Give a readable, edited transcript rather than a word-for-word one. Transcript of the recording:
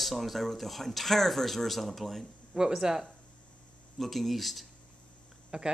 Songs I wrote the entire first verse on a plane. What was that? Looking East. Okay.